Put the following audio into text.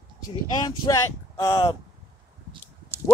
To the Amtrak.